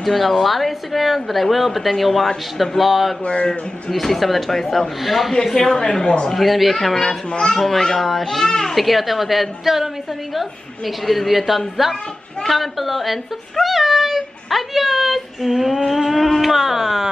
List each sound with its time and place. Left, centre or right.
0.0 s a child's voice: centre
5.8 s speech: left
6.2 s speech: centre
7.0 s a child's voice: centre
8.7 s speech: centre
11.1 s speech: centre